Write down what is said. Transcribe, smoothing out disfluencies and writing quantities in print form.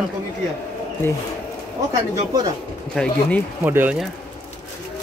Nih. Oh, kan dijopo dah. Kayak gini modelnya.